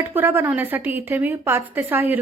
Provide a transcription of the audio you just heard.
पुरा बनवण्यासाठी इथे मी 5 ते 6 हिरव्या